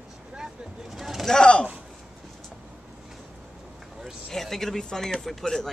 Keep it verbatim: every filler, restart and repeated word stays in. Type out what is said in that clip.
No! Hey, I think it'll be funnier if we put it like.